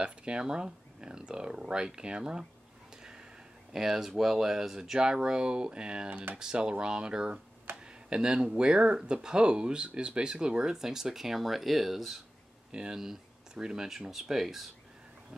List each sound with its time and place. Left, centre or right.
0.0 s speech: centre
3.7 s speech: centre